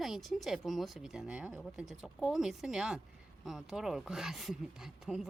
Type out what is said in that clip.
굉장히 진짜 예쁜 모습이잖아요. 요것도 이제 조금 있으면 돌아올 것 같습니다.